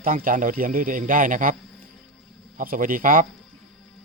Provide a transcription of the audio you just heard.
ตั้งจานดาวเทียมด้วยตัวเองได้นะครับ ครับสวัสดีครับ